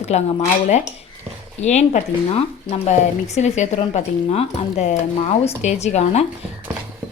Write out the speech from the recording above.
சேர்த்துக்கலாங்க மாவில். ஏன்னு பார்த்தீங்கன்னா நம்ம மிக்சியில் சேர்த்துறோன்னு பார்த்தீங்கன்னா அந்த மாவு ஸ்டேஜுக்கான.